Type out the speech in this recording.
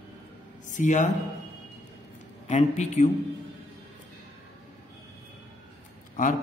CR and PQ are.